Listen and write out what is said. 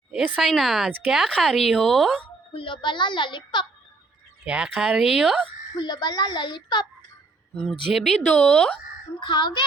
ए साइनाज, क्या खा रही हो? फूलों वाला लॉलीपॉप। क्या खा रही हो? फूलों वाला लॉलीपॉप। मुझे भी दो। तुम खाओगे?